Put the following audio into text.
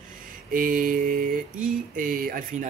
Y al final.